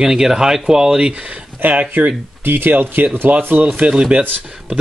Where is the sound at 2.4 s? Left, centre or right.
Right.